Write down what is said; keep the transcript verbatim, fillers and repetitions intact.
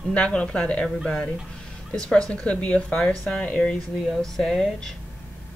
Not gonna apply to everybody. This person could be a fire sign, Aries, Leo, Sag.